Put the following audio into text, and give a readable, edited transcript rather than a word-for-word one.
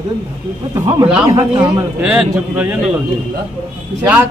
गुलाम बनिए। चुप रहिए ना। या।